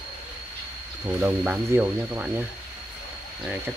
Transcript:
Thổ đồng bám diều nha các bạn nhé. Đấy, chắc.